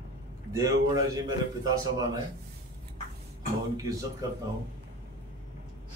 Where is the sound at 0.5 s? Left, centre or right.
Centre.